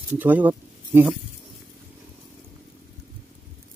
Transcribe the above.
สวยอยู่ครับ นี่ครับ